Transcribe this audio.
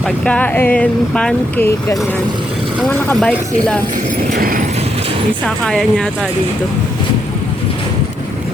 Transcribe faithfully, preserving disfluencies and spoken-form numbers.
Pagkain, pancake, ganyan. Mga nakabike sila. May sakayan yata dito.